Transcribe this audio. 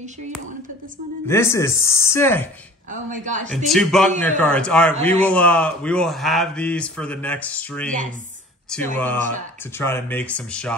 You sure you don't want to put this one in? This is sick. Oh my gosh. And two Buckner cards. All right, we will have these for the next stream. Yes. To try to make some shots.